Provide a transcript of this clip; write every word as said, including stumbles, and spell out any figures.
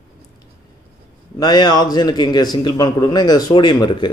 நான் ஏன் ஆக்சிஜனுக்கு இங்கே சிங்கிள் பாண்ட் கொடுக்கணும்? இங்கே சோடியம் இருக்குது.